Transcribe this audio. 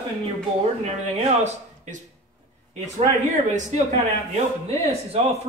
And your board and everything else is, it's right here, but it's still kind of out in the open. This is all